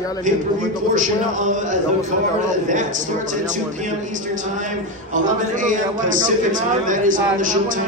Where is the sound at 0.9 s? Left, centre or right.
Right.